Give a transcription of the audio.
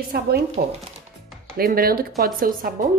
Sabão em pó. Lembrando que pode ser o sabão